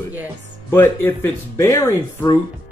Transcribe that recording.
Yes. But if it's bearing fruit,